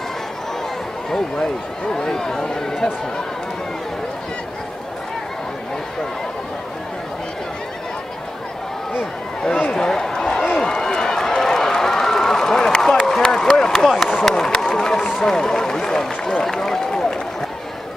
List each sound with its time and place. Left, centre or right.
1.1 s speech: centre
9.7 s speech: centre
10.1 s a sound: centre
10.6 s run: centre
13.2 s a sound: centre
13.8 s speech: centre
14.2 s speech: centre